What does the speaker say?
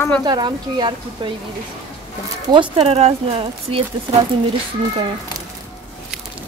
Фоторамки яркие появились. Постеры разного цвета с разными рисунками.